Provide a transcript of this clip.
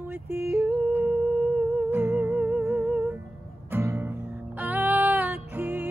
With you.